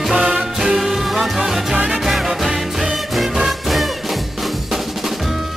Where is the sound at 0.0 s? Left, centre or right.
Centre.